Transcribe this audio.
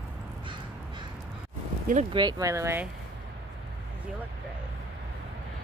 You look great, by the way. You look great.